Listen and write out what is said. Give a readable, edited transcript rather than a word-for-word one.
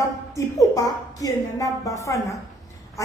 Ipupa qui est Nana Bafana.